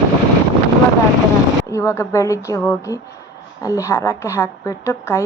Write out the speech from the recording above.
ಇವಾಗ ಆ ಥರ ಇವಾಗ ಬೆಳಿಗ್ಗೆ ಹೋಗಿ ಅಲ್ಲಿ ಹರಕೆ ಹಾಕಿಬಿಟ್ಟು ಕೈ.